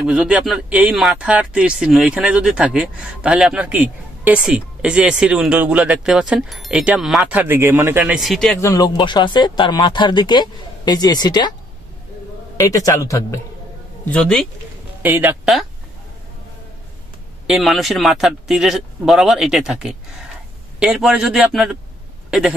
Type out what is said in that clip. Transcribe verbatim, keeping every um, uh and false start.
যদি আপনার এই মাথার তীর চিহ্ন এখানে যদি থাকে তাহলে আপনার কি এসি, এই যে এসির উইন্ডো গুলো দেখতে পাচ্ছেন, এটা মাথার দিকে, মনে করেন এই সিটে একজন লোক বসা আছে, তার মাথার দিকে এই যে এসিটা এইটা চালু থাকবে। যদি এই দাগটা এই মানুষের মাথার তীরের বরাবর এটাই থাকে। এরপরে যদি আপনার এই দেখেন।